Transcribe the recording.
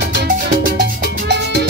(no speech)